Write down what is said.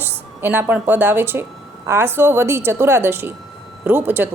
એના પણ પદ આવે છે. આસો વદી ચતુરાદશી રૂપ.